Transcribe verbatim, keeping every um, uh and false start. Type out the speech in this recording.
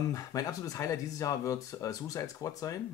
Mein absolutes Highlight dieses Jahr wird äh, Suicide Squad sein.